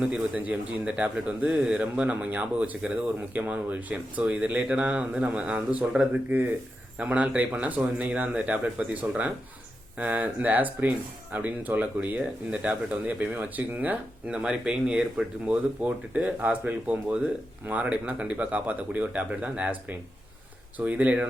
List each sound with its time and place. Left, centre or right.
0.0 s speech: centre
6.3 s speech: right
20.7 s speech: centre